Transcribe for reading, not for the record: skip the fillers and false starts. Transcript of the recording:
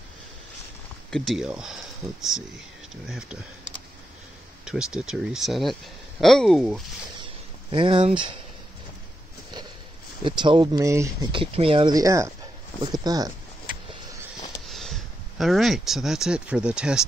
Good deal. Let's see. Do I have to twist it to reset it? Oh! And it told me, it kicked me out of the app. Look at that. All right, so that's it for the test.